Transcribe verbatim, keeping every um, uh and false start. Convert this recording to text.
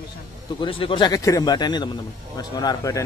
Tukune selikur seket gerek mbateni, teman-teman. Mas ngono arep.